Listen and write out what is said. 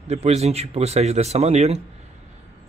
Depois a gente procede dessa maneira.